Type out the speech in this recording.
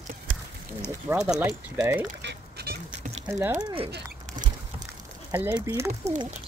It's rather late today. Hello. Hello, beautiful.